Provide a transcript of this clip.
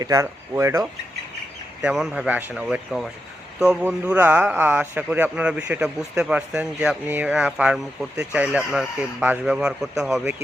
এটার ওয়েটও তেমনভাবে আসে না, ওয়েট কম আসে। তো বন্ধুরা, আশা করি আপনারা বিষয়টা বুঝতে পারছেন যে আপনি ফার্ম করতে চাইলে আপনাকে বাঁশ ব্যবহার করতে হবে কি।